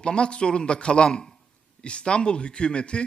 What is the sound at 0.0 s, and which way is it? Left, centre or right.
A man's voice, left.